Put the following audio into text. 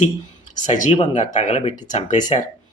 సజీవంగా తగలబెట్టి చంపేశారు.